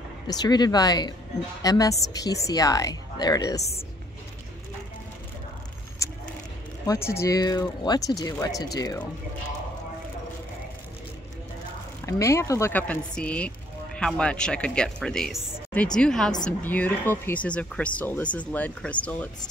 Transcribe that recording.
Distributed by MSPCI. There it is. What to do, what to do, what to do. I may have to look up and see how much I could get for these. They do have some beautiful pieces of crystal. This is lead crystal. It's